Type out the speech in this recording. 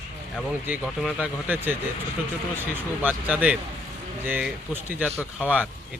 এবং যে ঘটনাটা ঘটেছে যে ছোট ছোট শিশু বাচ্চাদের যে পুষ্টিজাত খাবার।